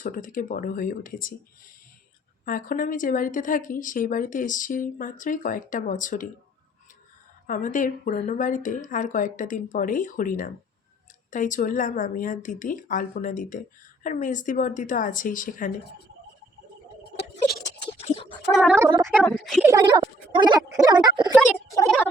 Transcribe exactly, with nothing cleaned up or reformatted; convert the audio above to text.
ছোটো থেকে বড় হয়ে উঠেছি। এখন আমি যে বাড়িতে থাকি সেই বাড়িতে এসেছি মাত্রই কয়েকটা বছরই। আমাদের পুরনো বাড়িতে আর কয়েকটা দিন পরেই হরিনাম, তাই চললাম আমি আর দিদি আলপনা দিতে। আর মেজদি বড়দি তো আছেই সেখানে।